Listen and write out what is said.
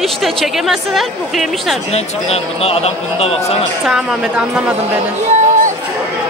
İşte çekemezseler boku yemişler. Çimden çimden. Bunlar adam kumda baksana. Tamam Ahmet, anlamadım beni.